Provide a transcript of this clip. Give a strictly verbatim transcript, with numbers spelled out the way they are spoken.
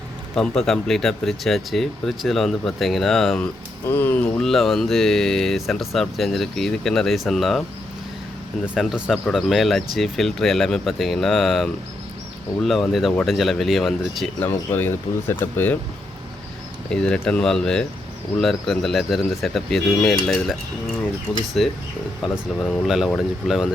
பம்பை கம்ப்ளீட்டாக பிரித்தாச்சு. பிரித்ததில் வந்து பார்த்திங்கன்னா உள்ளே வந்து centre shaft change இருக்குது. இதுக்கு என்ன ரீசன்னா, இந்த சென்டர் ஷாஃப்டோட மேல் அச்சு, ஃபில்ட்ரு எல்லாமே பார்த்திங்கன்னா உள்ளே வந்து இதை உடஞ்சல வெளியே வந்துருச்சு. நமக்கு இது புது செட்டப்பு. இது ரிட்டன் வால்வு. உள்ளே இருக்கிற இந்த லெதர், இந்த செட்டப் எதுவுமே இல்லை இதில். இது புதுசு. பழசில் பாருங்கள், உள்ளே எல்லாம் உடஞ்சி ஃபுல்லாக வந்து.